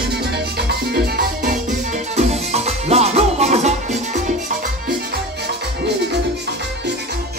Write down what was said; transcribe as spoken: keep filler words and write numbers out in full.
La rumba pesada.